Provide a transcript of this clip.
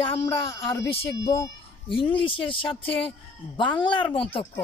আমরা আরবি শিখব ইংলিশের সাথে বাংলার মতো।